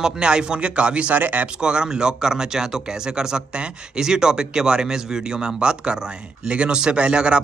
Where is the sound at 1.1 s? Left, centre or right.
Right.